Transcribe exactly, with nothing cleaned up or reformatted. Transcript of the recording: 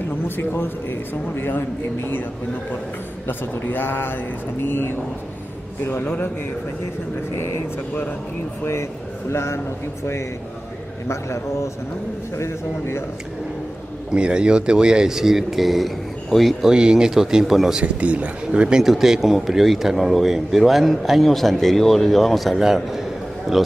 Los músicos eh, son olvidados en, en vida, pues no por las autoridades, amigos, pero a la hora que fallecen recién se acuerdan quién fue fulano, quién fue Max La Rosa, ¿no? A veces son olvidados. Mira, yo te voy a decir que hoy, hoy en estos tiempos no se estila. De repente ustedes como periodistas no lo ven, pero an, años anteriores, vamos a hablar de los